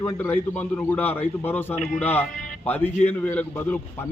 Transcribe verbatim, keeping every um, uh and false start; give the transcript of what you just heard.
రైతు బంధును కూడా, రైతు భరోసాను కూడా పదిహేను వేలకు బదులు.